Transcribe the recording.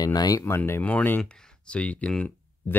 Night, Monday morning, so you can